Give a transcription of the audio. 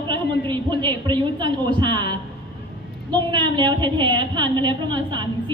รัฐมนตรีพลเอกประยุทธ์จันทร์โอชา ลงนามแล้วแท้ๆผ่านมาแล้วประมาณ 3-4